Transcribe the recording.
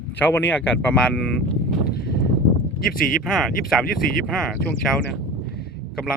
เช้าวันนี้อากาศประมาณ 24 25 23 24 25 ช่วงเช้าเนี่ย กำลัง